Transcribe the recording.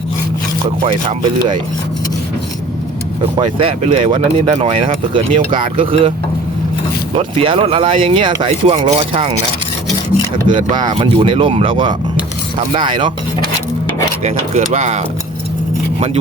ค่อยๆทำไปเรื่อย ค่อยๆแซะไปเรื่อยวันนั้นนิดหน่อยนะครับถ้าเกิดมีโอกาสก็คือ รถเสียรถอะไรอย่างเงี้ยอาศัยช่วงรอช่างนะ ถ้าเกิดว่ามันอยู่ในร่มเราก็ ทำได้เนาะ แต่ถ้าเกิดว่า มันอยู่